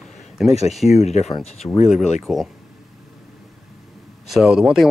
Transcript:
It makes a huge difference. It's really, really cool. So the one thing I